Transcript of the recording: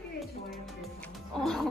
좋아요, 그래서.